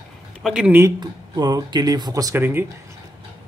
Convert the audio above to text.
बाकी नीट के लिए फोकस करेंगे।